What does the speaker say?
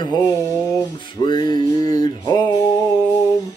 Home, sweet home.